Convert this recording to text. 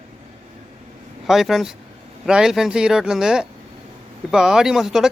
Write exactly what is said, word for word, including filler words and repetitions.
Hi friends, Royal fancy ஈரோட்லேருந்து. இப்போ ஆடி மாதத்தோட.